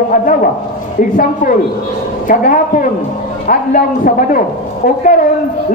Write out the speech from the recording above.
Adlaw. Example, kagahapon adlaw Sabado o karon.